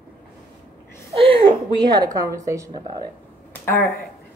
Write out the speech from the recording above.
We had a conversation about it. All right.